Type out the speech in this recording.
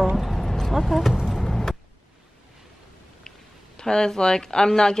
Okay. Tyler's like, I'm not